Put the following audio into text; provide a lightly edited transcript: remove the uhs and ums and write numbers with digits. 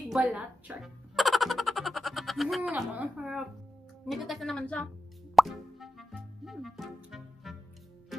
Balat, char. Ang sarap. Nagtitest na naman siya.